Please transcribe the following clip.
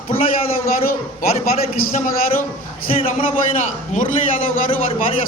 పుల్ల యాదవ్ గారు, వారి భార్య కృష్ణమ్మ గారు, శ్రీ రమణబోయిన మురళీ యాదవ్ గారు, వారి భార్య.